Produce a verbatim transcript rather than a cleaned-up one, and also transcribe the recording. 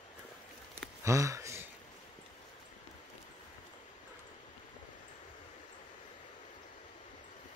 아, 씨.